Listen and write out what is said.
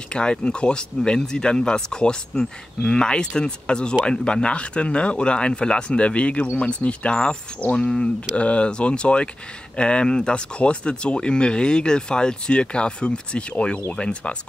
Kosten, wenn sie dann was kosten, meistens also so ein Übernachten, ne, oder ein Verlassen der Wege, wo man es nicht darf und so ein Zeug, das kostet so im Regelfall circa 50 Euro, wenn es was